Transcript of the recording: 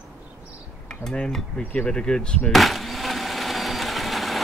And then we give it a good smooth.